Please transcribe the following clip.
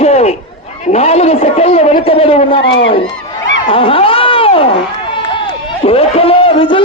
4 సెకండ్లు వెనుకబడి ఉన్నాయి. ఆహా, కేకలు విజిల్.